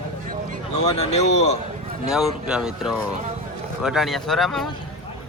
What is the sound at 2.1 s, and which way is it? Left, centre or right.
A man's voice, centre.